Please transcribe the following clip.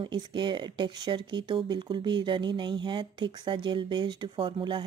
इसके टेक्सचर की, तो बिल्कुल भी रनी नहीं है, थिक सा gel based formula है।